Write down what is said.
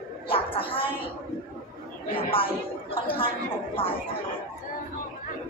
อยากจะให้ เหลือใบค่อนข้างครบใบนะคะ